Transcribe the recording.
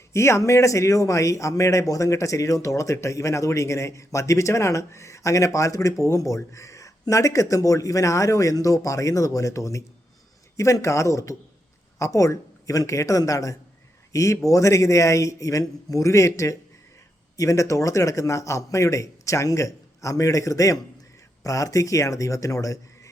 ഈ അമ്മയുടെ ശരീരവുമായി അമ്മയുടെ ബോധം കെട്ട ശരീരവും തോളത്തിട്ട് ഇവൻ അതുവഴി ഇങ്ങനെ മദ്യപിച്ചവനാണ്. അങ്ങനെ പാലത്തിൽ കൂടി പോകുമ്പോൾ നടുക്കെത്തുമ്പോൾ ഇവൻ ആരോ എന്തോ പറയുന്നത് പോലെ തോന്നി. ഇവൻ കാതോർത്തു. അപ്പോൾ ഇവൻ കേട്ടതെന്താണ്? ഈ ബോധരഹിതയായി ഇവൻ മുറിവേറ്റ് ഇവന്റെ തോളത്ത് കിടക്കുന്ന അമ്മയുടെ ചങ്ക്, അമ്മയുടെ ഹൃദയം പ്രാർത്ഥിക്കുകയാണ് ദൈവത്തിനോട്.